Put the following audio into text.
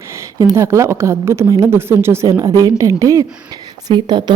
ఇందాకలా ఒక అద్భుతమైన దృశ్యం చూశాను. అదేంటంటే సీత.